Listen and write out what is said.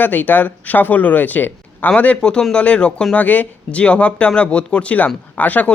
জায়গাতেই তার সাফল্য রয়েছে। আমাদের প্রথম দলের রক্ষণভাগে যে অভাবটা আমরা বোধ করছিলাম, আশা করি।